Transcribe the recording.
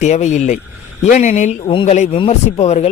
தேவையில்லை. ஏனெனில் உங்களை விமர்சிப்பவர்கள்.